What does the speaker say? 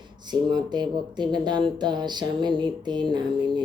শ্রীমতে ভক্তিবেদান্ত স্বামী নীতি নামিনে।